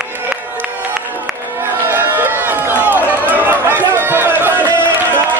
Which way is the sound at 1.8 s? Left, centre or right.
Right.